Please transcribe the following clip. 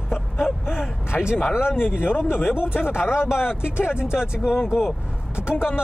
달지 말라는 얘기지. 여러분들 외부업체에서 달아봐야 킥해야 진짜 지금 그 부품값만.